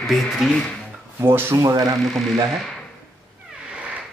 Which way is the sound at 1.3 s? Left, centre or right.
Right.